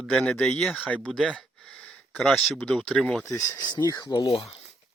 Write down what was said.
Де-не-де є, хай буде. Краще буде утримуватись сніг, волога.